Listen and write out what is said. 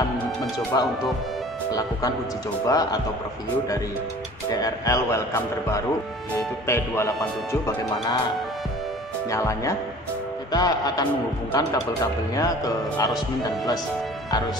Mencoba untuk melakukan uji coba atau preview dari DRL Welcome terbaru, yaitu T287, bagaimana nyalanya. Kita akan menghubungkan kabel-kabelnya ke arus min dan plus. Arus